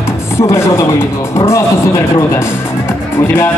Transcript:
Супер круто выглядел, просто супер круто. У тебя